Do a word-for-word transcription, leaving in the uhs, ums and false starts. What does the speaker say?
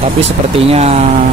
Tapi sepertinya.